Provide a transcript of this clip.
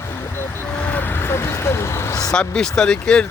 26 তারিখের।